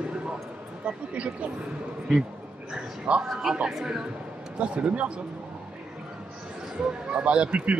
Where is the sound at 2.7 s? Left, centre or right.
Centre.